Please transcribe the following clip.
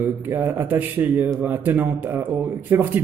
Attachée, attenante, qui fait partie.